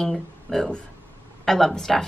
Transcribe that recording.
move. I love the stuff.